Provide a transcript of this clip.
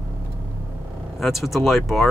That's with the light bar.